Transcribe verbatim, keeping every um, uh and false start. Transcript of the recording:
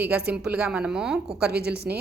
ఇక సింపుల్గా మనము కుక్కర్ విజిల్స్ని.